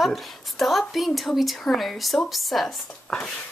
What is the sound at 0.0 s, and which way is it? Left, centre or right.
A woman's voice, centre.